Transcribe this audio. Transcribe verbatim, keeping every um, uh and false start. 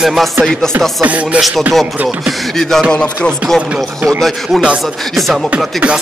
Masa i da stasam u nešto dobro i da rolam skroz govno. Hodaj unazad i samo prati.